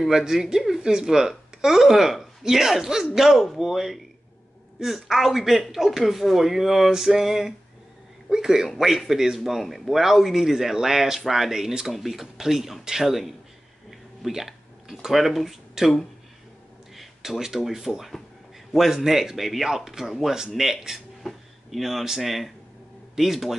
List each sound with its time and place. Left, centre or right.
0.0 s speech: centre
11.9 s speech: centre
13.8 s a sound: centre
17.4 s speech: centre